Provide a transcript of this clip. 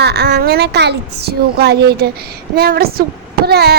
അങ്ങനെ കളിച്ചു കാര്യമായിട്ട്. പിന്നെ അവിടെ സൂപ്പർ.